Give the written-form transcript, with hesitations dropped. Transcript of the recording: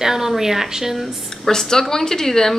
Down on reactions. We're still going to do them.